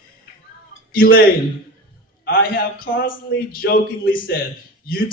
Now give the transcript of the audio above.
Elaine, I have constantly jokingly said you